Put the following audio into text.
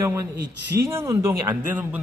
경우는 이 쥐는 운동이 안 되는 분.